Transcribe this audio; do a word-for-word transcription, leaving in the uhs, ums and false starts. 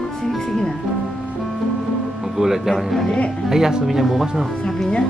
Sige, sige na. Magulat niya kanina. Ay, sabi niya bukas, no? Sabi niya.